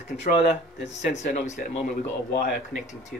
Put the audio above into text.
Controller, there's a sensor, and obviously at the moment we've got a wire connecting to